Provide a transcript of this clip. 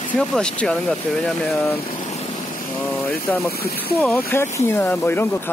생각보다 쉽지가 않은 것 같아요. 왜냐면 일단 뭐 그 투어, kayaking이나 뭐 이런 거.